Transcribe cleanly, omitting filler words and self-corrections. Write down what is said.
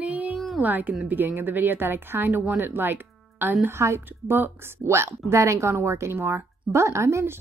Like in the beginning of the video that I kind of wanted like unhyped books. Well, that ain't gonna work anymore. But I managed